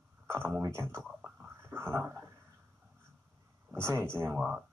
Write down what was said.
肩もみ券とか。2001年は。